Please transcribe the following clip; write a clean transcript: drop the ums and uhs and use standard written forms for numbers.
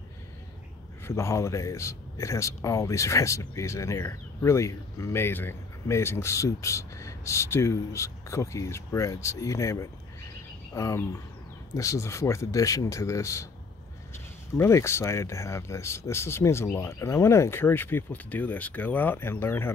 for the holidays. It has all these recipes in here. Really amazing, amazing soups, stews, cookies, breads, you name it. This is the fourth edition to this. I'm really excited to have this. This means a lot. And I want to encourage people to do this. Go out and learn how